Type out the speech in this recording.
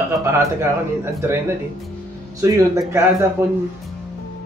Nakapahatag akon hin adrenaline. So yun, nagkaada akon.